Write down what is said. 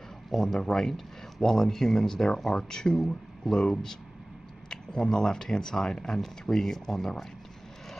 on the right, while in humans there are two lobes on the left-hand side and three on the right.